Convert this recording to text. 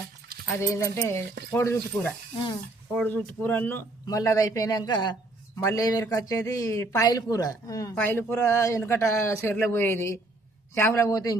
అదేంటంటే కోడి జుట్టు కూర. కోడి జుట్టు కూరను మళ్ళీ అది అయిపోయినాక మళ్ళీ ఏమెరక వచ్చేది పాయల కూర. పాయల కూర వెనకట చెర్లో పోయేది, చేపల పోతే.